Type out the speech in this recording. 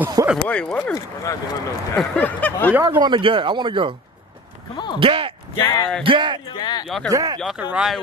Wait, what? We're not going no Gap. We are going to Gap. I want to go. Come on. Gap. Gap. Gap. Gap. You all can ride.